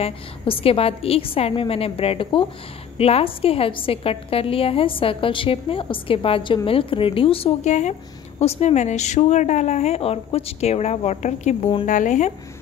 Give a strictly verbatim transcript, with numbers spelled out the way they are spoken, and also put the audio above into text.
उसके बाद एक साइड में मैंने ब्रेड को ग्लास के हेल्प से कट कर लिया है सर्कल शेप में। उसके बाद जो मिल्क रिड्यूस हो गया है उसमें मैंने शुगर डाला है और कुछ केवड़ा वाटर की बूंद डाले हैं।